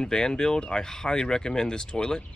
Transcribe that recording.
Van build, I highly recommend this toilet.